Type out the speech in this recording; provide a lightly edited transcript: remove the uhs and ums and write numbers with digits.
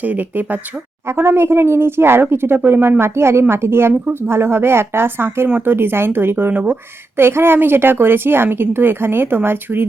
দেখতেই পাচ্ছ। এখন আমি এখানে নিয়ে নিয়েছি আরও কিছুটা পরিমাণ মাটি, আর এই মাটি দিয়ে আমি খুব ভালোভাবে একটা শাঁখের মতো ডিজাইন তৈরি করে নেবো। তো এখানে আমি যেটা করেছি, আমি কিন্তু এখানে তোমার ছুরি